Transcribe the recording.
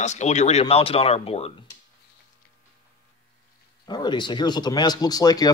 And we'll get ready to mount it on our board. Alrighty, so here's what the mask looks like.